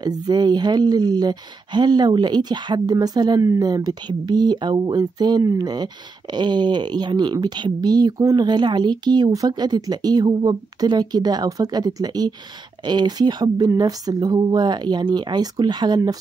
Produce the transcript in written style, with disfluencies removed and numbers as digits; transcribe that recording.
إزاي؟ هل لو لقيتي حد مثلا بتحبيه أو إنسان يعني بتحبيه يكون غالي عليكي، وفجأة تلاقيه هو طلع كده، أو فجأة تلاقيه في حب النفس اللي هو يعني عايز كل حاجة لنفسه.